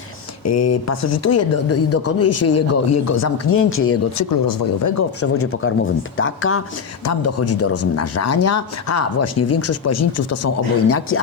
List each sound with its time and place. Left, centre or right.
0.4 s speech: left
4.2 s speech: left
5.2 s speech: left